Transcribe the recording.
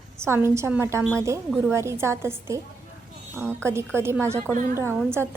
स्वामींच्या मठामध्ये गुरुवारी जात असते. कधी कधी माझ्याकडून राहून जातं.